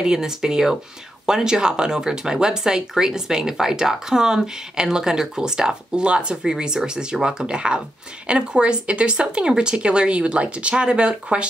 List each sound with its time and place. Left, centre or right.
0.0 s speech: centre